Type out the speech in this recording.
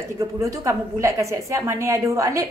30 tu kamu bulatkan siap-siap. Mana yang ada huruf alif.